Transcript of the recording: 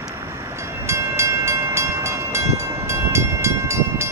(no speech)